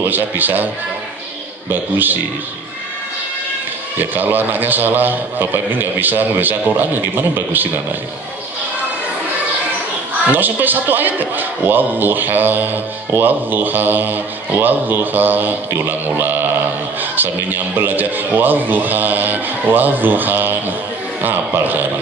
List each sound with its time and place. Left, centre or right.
0.0 s a man's voice: right
1.7 s a man's voice: right
4.0 s a man's voice: right
10.3 s a man's voice: right